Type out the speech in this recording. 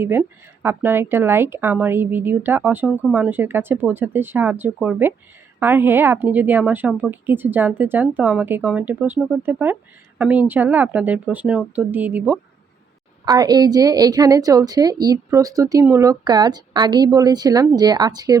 দিবেন। আপনার একটা লাইক আমার এই ভিডিওটা অসংখ্য মানুষের কাছে পৌঁছাতে সাহায্য করবে। আর হ্যাঁ, আপনি যদি আমার সম্পর্কে কিছু জানতে চান তো আমাকে কমেন্টে প্রশ্ন করতে পারেন, আমি ইনশাল্লাহ আপনাদের প্রশ্নের উত্তর দিয়ে দিব। আর এই যে এখানে চলছে ঈদ প্রস্তুতিমূলক কাজ। আগেই বলেছিলাম যে আজকের।